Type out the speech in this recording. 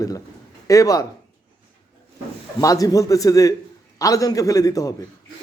দিলাম। এবার মাঝি বলতেছে যে আরেকজনকে ফেলে দিতে হবে।